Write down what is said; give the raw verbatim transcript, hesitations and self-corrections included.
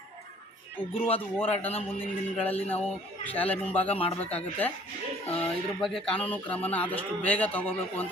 ಉಗ್ರವಾದ ಹೋರಾಟನ ಮುಂದಿನ ದಿನಗಳಲ್ಲಿ ನಾವು ಶಾಲೆ ಮುಂಭಾಗ ಮಾಡಬೇಕಾಗುತ್ತೆ. ಇದ್ರ ಬಗ್ಗೆ ಕಾನೂನು ಕ್ರಮನ ಆದಷ್ಟು ಬೇಗ ತಗೋಬೇಕು ಅಂತ.